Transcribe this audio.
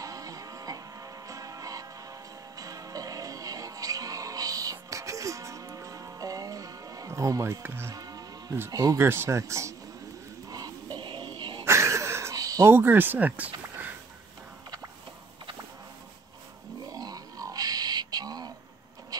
Oh my god. There's ogre sex. Ogre sex.